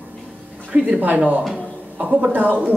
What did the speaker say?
ခရံာ်သ့ၣ်တဖၣ်အံၤနီၤ, အဃိပတၢ်အိ